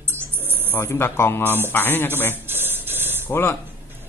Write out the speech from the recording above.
Rồi chúng ta còn một ải nữa nha các bạn. Cố lên.